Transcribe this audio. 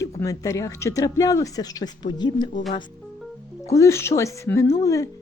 У коментарях, чи траплялося щось подібне у вас, коли щось минуле.